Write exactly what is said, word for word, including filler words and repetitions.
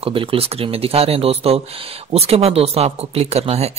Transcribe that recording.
बिल्कुल स्क्रीन में दिखा रहे हैं दोस्तों। उसके बाद दोस्तों आपको क्लिक करना है।